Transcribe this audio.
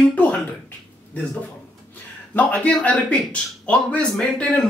Into 100. This is the formula. Now again I repeat, always maintain in